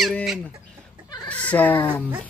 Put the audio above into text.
Awesome.